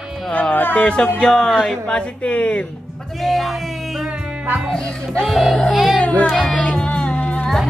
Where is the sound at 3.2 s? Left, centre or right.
Centre.